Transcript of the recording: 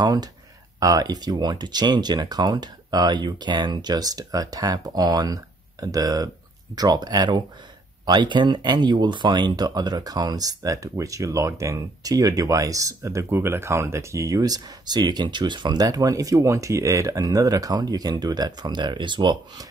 If you want to change an account, you can just tap on the drop arrow icon and you will find the other accounts that which you logged in to your device, the Google account that you use. So you can choose from that one. If you want to add another account, you can do that from there as well.